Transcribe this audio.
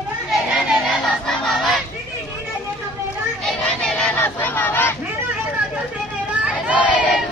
အိမ်ထဲနေလဲလာဆွဲပါပဲ။ အိမ်ထဲနေလဲလာဆွဲပါပဲ။ မင်းတို့အိမ်တော်ကျုပ်စင်နေတာ။